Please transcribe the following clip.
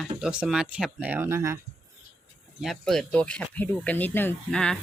ตัว Smart Cap แล้วนะคะ อย่าเปิดตัว cab ให้ดูกันนิดนึงนะคะ